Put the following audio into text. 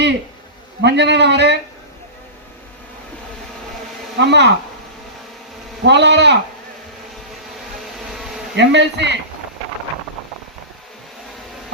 ಮಂಜಣ್ಣನವರೇ, ನಮ್ಮ ಕೋಲಾರ MLC.